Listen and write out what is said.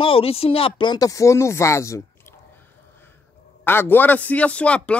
Maurício, se minha planta for no vaso. Agora, se a sua planta